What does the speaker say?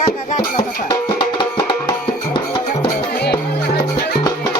घातला होता.